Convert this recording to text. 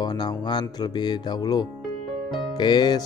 Naungan terlebih dahulu. Oke,